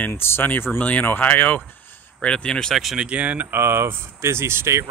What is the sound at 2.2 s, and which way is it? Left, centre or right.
Speech, centre.